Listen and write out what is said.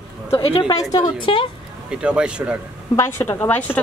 তো এটার প্রাইসটা হচ্ছে, এটা 2200 টাকা। 2200 টাকা, 2200।